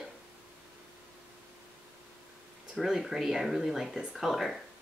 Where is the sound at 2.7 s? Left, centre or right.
Centre.